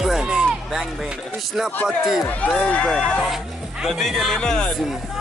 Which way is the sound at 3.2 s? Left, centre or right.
Centre.